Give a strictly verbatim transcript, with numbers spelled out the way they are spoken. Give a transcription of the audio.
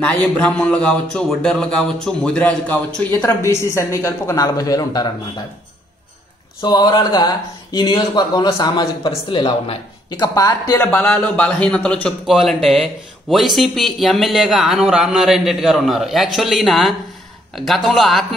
నాయీ బ్రాహ్మణులు కావచ్చు, ఒడ్డర్లు కావచ్చు, ముదిరాజు కావచ్చు, ఇతర బీసీస్ అన్ని కలిపి ఒక నలభై వేలు ఉంటారనమాట. సో ఓవరాల్గా ఈ నియోజకవర్గంలో సామాజిక పరిస్థితులు ఇలా ఉన్నాయి. ఇక పార్టీల బలాలు బలహీనతలు చెప్పుకోవాలంటే వైసీపీ ఎమ్మెల్యేగా ఆనం రామనారాయణ రెడ్డి గారు ఉన్నారు. యాక్చువల్లీ ఈయన గతంలో ఆత్మ